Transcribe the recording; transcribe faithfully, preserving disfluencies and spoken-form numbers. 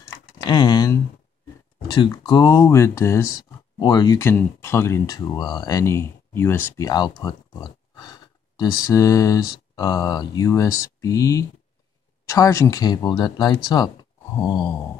And to go with this, or you can plug it into, uh, any U S B output, but this is a U S B charging cable that lights up. Oh.